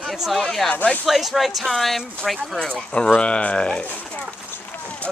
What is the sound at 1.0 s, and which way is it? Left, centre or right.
Speech, centre.